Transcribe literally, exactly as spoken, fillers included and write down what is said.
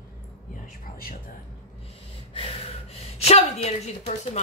Yeah, I should probably shut that. Show me the energy of the person.